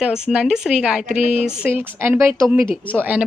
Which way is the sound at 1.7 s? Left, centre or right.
Right.